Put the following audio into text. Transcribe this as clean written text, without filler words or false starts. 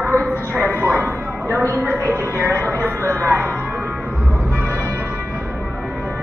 Recruits to transport. No need for safety gear. It'll be a smooth ride.